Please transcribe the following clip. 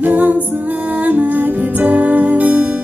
Long time I could die.